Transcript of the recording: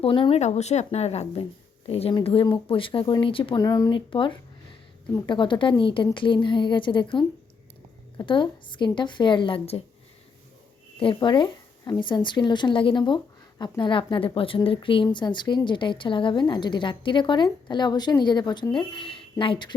15 minute অবশ্যই আপনারা রাখবেন। তো এই যে আমি ধুয়ে মুখ পরিষ্কার করে নিয়েছি 15 মিনিট পর। তো মুখটা কতটা neat and clean হয়ে গেছে দেখুন, কত স্কিনটা ফেয়ার লাগছে। তো এরপরে আমি সানস্ক্রিন লোশন লাগিয়ে নেবো। আপনারা আপনাদের পছন্দের ক্রিম, সানস্ক্রিন যেটা ইচ্ছা লাগাবেন। আর যদি রাত্রিরে করেন তাহলে অবশ্যই নিজেদের পছন্দের নাইট ক্রিম।